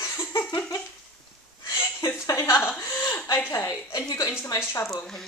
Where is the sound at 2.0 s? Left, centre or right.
Left.